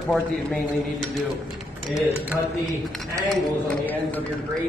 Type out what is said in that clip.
Part that you mainly need to do is cut the angles on the ends of your grating.